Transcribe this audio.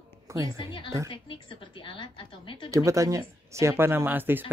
Kok Biasanya alat inventor? Teknik seperti alat atau metode Coba tanya mekanis, siapa nama asli.